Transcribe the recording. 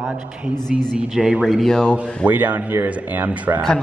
KZZJ radio. Way down here is Amtrak. Kind of.